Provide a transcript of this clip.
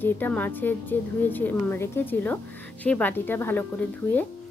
যেটা মাছের যে ধুয়ে রেখেছিল সেই বাটিটা ভালো করে ধুয়ে।